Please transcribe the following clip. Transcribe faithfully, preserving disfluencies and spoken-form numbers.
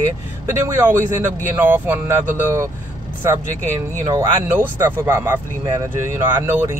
But then we always end up getting off on another little subject, and you know, I know stuff about my fleet manager. You know, I know that